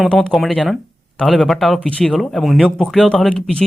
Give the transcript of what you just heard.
মতামত কমেন্টে জানান। তাহলে ব্যাপারটা আরও পিছিয়ে গেল এবং নিয়োগ প্রক্রিয়াও তাহলে কি পিছিয়ে?